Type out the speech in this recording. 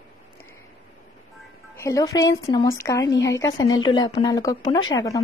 Hello' friends, নমস্কাৰ। নিহাৰিকা চেনেলটোলৈ আপোনালোকক পুনৰ স্বাগতম।